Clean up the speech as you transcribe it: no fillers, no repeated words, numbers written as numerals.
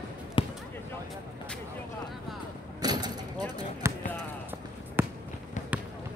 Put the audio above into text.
OK。